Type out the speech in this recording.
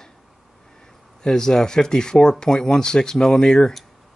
Is 54.16 millimeter.